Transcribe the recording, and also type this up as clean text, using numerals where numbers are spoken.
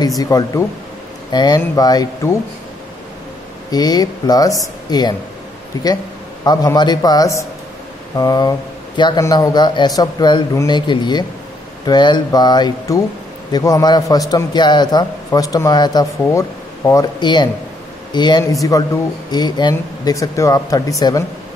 Is equal to n by 2 a plus a n। ठीक है, अब हमारे पास क्या करना होगा, S of 12 ढूंढने के लिए 12 बाई 2। देखो हमारा फर्स्ट टर्म क्या आया था, फर्स्ट टर्म आया था 4 और a n is equal to a n देख सकते हो आप 37।